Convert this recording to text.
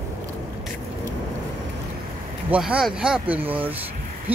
What had happened was